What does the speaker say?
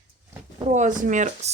Розмір.